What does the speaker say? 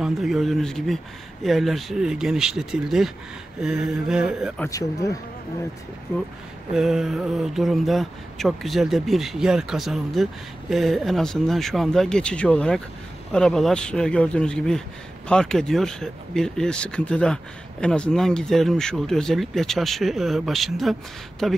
Anda gördüğünüz gibi yerler genişletildi ve açıldı. Evet, bu durumda çok güzel de bir yer kazanıldı. En azından şu anda geçici olarak arabalar gördüğünüz gibi park ediyor. Bir sıkıntı da en azından giderilmiş oldu. Özellikle çarşı başında. Tabii.